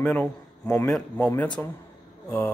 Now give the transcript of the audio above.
Momentum.